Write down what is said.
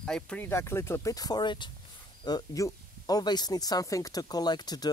I predug a little bit for it. You always need something to collect the